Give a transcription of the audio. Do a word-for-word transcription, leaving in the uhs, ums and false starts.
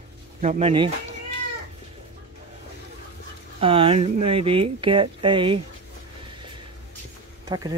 Not many. And maybe get a packet.